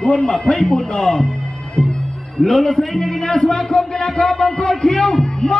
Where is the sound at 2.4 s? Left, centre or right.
Centre.